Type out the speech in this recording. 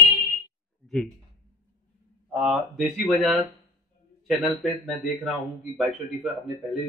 जी। देसी बाजार चैनल पे मैं देख रहा हूँ कि बाइक पर आपने पहले भी।